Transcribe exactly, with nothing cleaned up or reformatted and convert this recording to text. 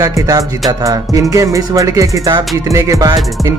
का खिताब जीता था। इनके मिस वर्ल्ड के खिताब जीतने के बाद।